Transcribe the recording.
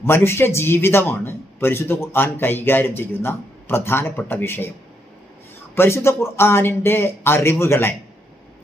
മനുഷ്യ ജീവിതമാണ് പരിശുദ്ധ ഖുർആൻ കൈകാര്യം ചെയ്യുന്ന പ്രധാനപ്പെട്ട വിഷയം. പരിശുദ്ധ ഖുർആനിന്റെ അറിവുകളെ